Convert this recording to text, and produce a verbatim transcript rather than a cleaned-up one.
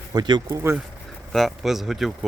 Готівковий та безготівковий.